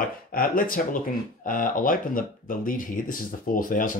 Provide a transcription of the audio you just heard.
Let's have a look, and I'll open the lid here. This is the 4000.